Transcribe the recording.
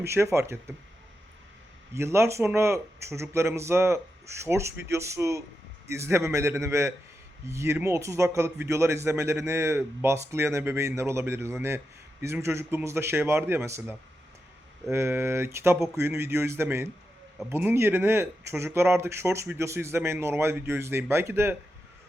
Bir şey fark ettim. Yıllar sonra çocuklarımıza shorts videosu izlememelerini ve 20-30 dakikalık videolar izlemelerini baskılayan ebeveynler olabiliriz. Hani bizim çocukluğumuzda şey vardı ya mesela. Kitap okuyun, video izlemeyin. Bunun yerine çocuklara artık shorts videosu izlemeyin, normal video izleyin. Belki de.